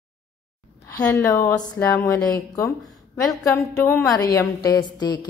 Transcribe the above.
Hello, അസ്സലാമു അലൈക്കും. Welcome to Mariyam tasty.